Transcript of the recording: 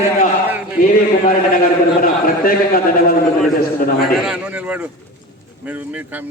PV Kumar Reddy గారి తరఫున ప్రత్యేకంగా ధన్యవాదాలు తెలియజేసుకుంటున్నామండి. నువ్వు నిలబడు. మీరు మీ.